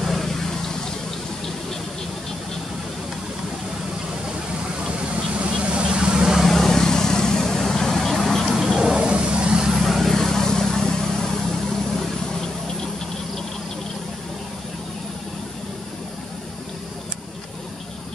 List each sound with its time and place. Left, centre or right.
0.0 s vehicle: centre
4.8 s vehicle: right
6.4 s vehicle: centre
8.7 s a sound: centre
9.1 s vehicle: right; by 10.1 s centre
10.1 s vehicle: centre